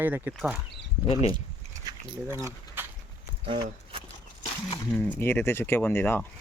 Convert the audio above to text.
ಇದೆ, ಕಿತ್ಕೋ. ಎಲ್ಲಿ? ಇಲ್ಲಿದೆ ನೋಡಿ. ಈ ರೀತಿ ಚುಕ್ಕೆ ಬಂದಿದಾ?